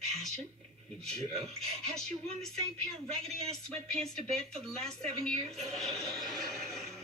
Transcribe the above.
Passion? Yeah. Has she worn the same pair of raggedy-ass sweatpants to bed for the last 7 years?